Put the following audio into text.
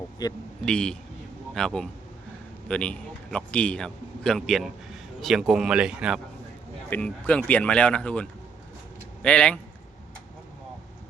6 SD นะครับผม ตัวนี้ล็อกกี้นะครับ เครื่องเปลี่ยนเชียงกงมาเลยนะครับ เป็นเครื่องเปลี่ยนมาแล้วนะทุกคน ได้แรง